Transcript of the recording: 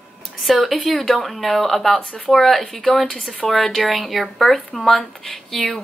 So if you don't know about Sephora, if you go into Sephora during your birth month, you